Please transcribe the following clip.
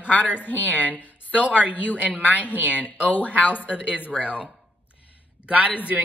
Potter's hand, so are you in my hand, O house of Israel. God is doing